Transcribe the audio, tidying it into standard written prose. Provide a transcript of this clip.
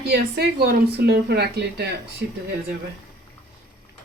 কি আছে, গরম চুলের উপর রাখলে এটা সিদ্ধ হয়ে যাবে।